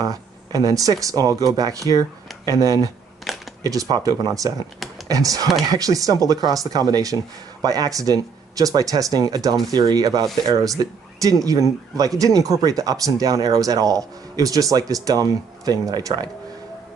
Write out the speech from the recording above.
And then 6, I'll go back here, and then it just popped open on 7. And so I actually stumbled across the combination by accident, just by testing a dumb theory about the arrows that didn't even, like, it didn't incorporate the ups and down arrows at all. It was just like this dumb thing that I tried.